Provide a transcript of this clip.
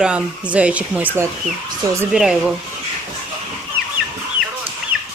Зайчик мой сладкий. Все, забирай его.